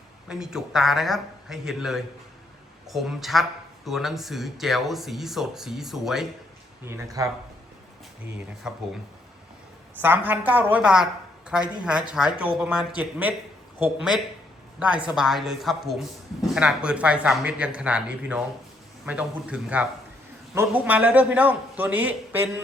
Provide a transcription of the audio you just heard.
ไม่มีจกตานะครับ ให้เห็นเลย คมชัดตัวหนังสือแจ๋วสีสดสีสวย นี่นะครับ นี่นะครับผม 3,900 บาท ใครที่หาฉายโจประมาณ 7 เม็ด6 เม็ดได้สบายเลยครับผม ขนาดเปิดไฟ 3 เม็ดยังขนาดนี้พี่น้อง ไม่ต้องพูดถึงครับ โน้ตบุ๊กมาแล้วเด้อพี่น้อง ตัวนี้เป็น